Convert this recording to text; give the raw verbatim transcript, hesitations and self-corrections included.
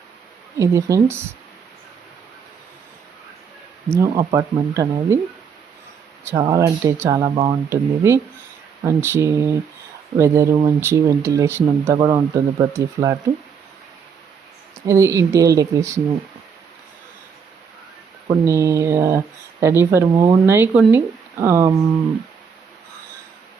ఇది friends, new apartment అనేది చాలా అంటే చాలా బాగుంటుంది. ఇది మంచి వెదరు, మంచి వెంటిలేషన్ అంతా కూడా ఉంటుంది ప్రతి ఫ్లాట్. ఇది ఇంటీరియర్ డెకరేషన్. కొన్ని ready for move ఉన్నాయి, కొన్ని.